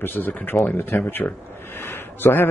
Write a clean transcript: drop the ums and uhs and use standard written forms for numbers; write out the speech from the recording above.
Purposes of controlling the temperature. So I have